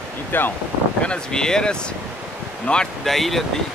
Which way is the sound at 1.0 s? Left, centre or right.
Centre.